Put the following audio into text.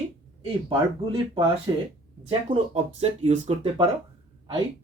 এই ভার্বগুলির পাশে যে কোনো অবজেক্ট ইউজ করতে পারো। আই.